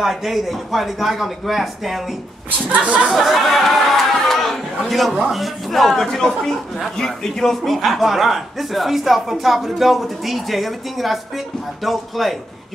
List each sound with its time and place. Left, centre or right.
0.0 s a man's voice: centre
2.7 s speech: right
3.1 s chatter: centre
4.8 s a man's voice: centre